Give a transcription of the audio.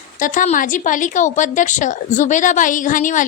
तथा माजी पालिका उपाध्यक्ष जुबेदाबाई घाणीवाले.